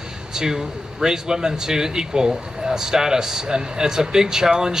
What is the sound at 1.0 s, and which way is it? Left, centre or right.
Speech, right.